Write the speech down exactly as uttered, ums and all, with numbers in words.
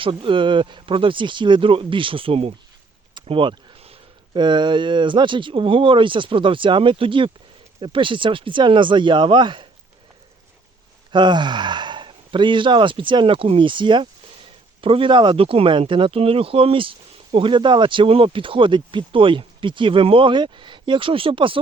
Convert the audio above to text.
Що е, продавці хотіли дру- більшу суму. Вот. Е, е, значить, обговорюється з продавцями, тоді пишеться спеціальна заява. Ах, приїжджала спеціальна комісія, провіряла документи на ту нерухомість, оглядала, чи воно підходить під той, під ті вимоги. І якщо все пасувало,